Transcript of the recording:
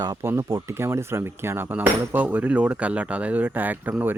അപ്പോൾ ഒന്ന് പൊട്ടിക്കാൻ വേണ്ടി ശ്രമിക്കുകയാണ്. അപ്പോൾ നമ്മളിപ്പോൾ ഒരു ലോഡ് കല്ലാട്ടോ, അതായത് ഒരു ട്രാക്ടറിന് ഒരു